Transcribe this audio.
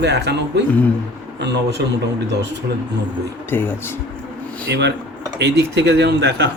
91, 9 বছর মোটামুটি 10 হলে 90। ঠিক আছে। এবার এই দিক থেকে যেমন দেখা।